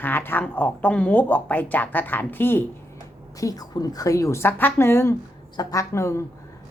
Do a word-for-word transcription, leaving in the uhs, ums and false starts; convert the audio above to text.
หาทางออกต้อง move ออกไปจากสถานที่ ที่คุณเคยอยู่สักพักหนึ่งสักพักหนึ่ง